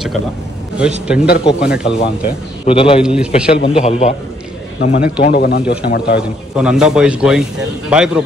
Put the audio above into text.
ಸಿಕ್ಕಲ್ಲ guys. Tender coconut halwa ಅಂತೆ. ಇದೆಲ್ಲ ಇಲ್ಲಿ ಸ್ಪೆಷಲ್ ಬಂದು ಹಲ್ವಾ. ನಮ್ಮ ಮನೆಗೆ ತೊಗೊಂಡೋಗೋಣ ಅಂತ ಯೋಚನೆ ಮಾಡ್ತಾ ಇದ್ದೀನಿ. So Nanda boy is going. Bye bro.